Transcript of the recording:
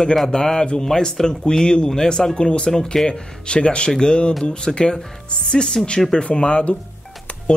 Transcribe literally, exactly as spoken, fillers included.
Agradável, mais tranquilo, né? Sabe quando você não quer chegar chegando, você quer se sentir perfumado?